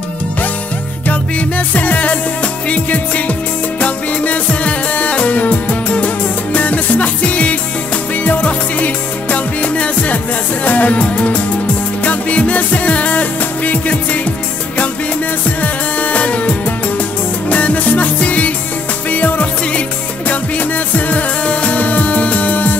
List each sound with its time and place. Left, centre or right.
1.7 s music: left
15.6 s music: left